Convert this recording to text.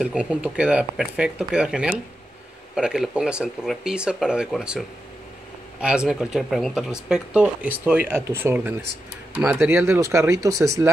El conjunto queda perfecto, queda genial para que lo pongas en tu repisa para decoración. Hazme cualquier pregunta al respecto, estoy a tus órdenes. Material de los carritos es